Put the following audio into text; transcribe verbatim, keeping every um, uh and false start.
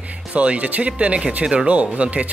그래서 이제 채집되는 개체들로 우선 대체.